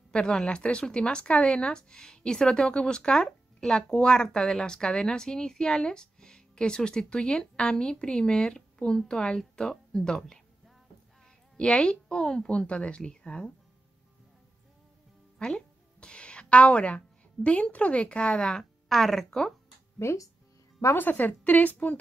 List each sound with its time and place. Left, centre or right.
0.1 s speech: centre
11.5 s speech: centre
15.3 s a woman's voice: centre
20.0 s a woman's voice: left